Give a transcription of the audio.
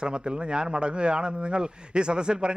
ആശ്രമത്തിൽ നിന്ന് ഞാൻ മടങ്ങുകയാണെന്ന് നിങ്ങൾ ഈ സദസ്സിൽ പറഞ്ഞു.